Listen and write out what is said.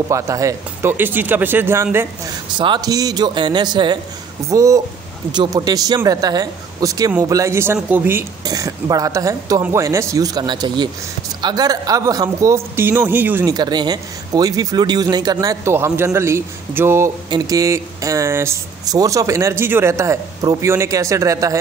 पाता है। तो इस चीज़ का विशेष ध्यान दें। साथ ही जो NS है वो जो पोटेशियम रहता है उसके मोबिलाइजेशन को भी बढ़ाता है, तो हमको NS use करना चाहिए। अगर अब हमको तीनों ही यूज़ नहीं कर रहे हैं, कोई भी फ्लूइड यूज़ नहीं करना है, तो हम जनरली जो इनके source of energy जो रहता है, प्रोपियोनिक एसिड रहता है।